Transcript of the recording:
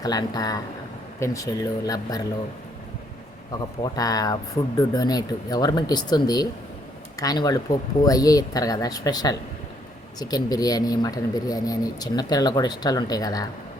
అంట పెన్సిళ్ళు, రబ్బర్లు, ఒక పూట food donate government ఇస్తుంది. కానీ వాళ్ళు పప్పు అయ్యే ఇస్తారు కదా, special chicken biryani, mutton biryani అని చిన్నపిల్లలు కూడా ఇష్టాలు ఉంటాయి కదా.